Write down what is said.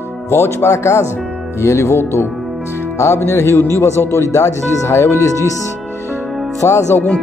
Volte para casa. E ele voltou. Abner reuniu as autoridades de Israel e lhes disse: Faz algum